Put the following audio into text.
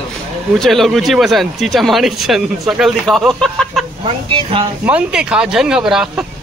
ऊंचे लोग ऊंची पसंद, चीचा माणिक चंद, शकल दिखाओ। मंके खा, मंके खा, झन घबरा।